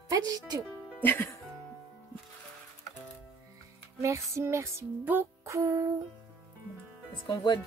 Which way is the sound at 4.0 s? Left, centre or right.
Right.